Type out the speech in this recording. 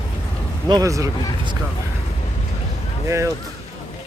Nowe zrobili te skały. Nie od.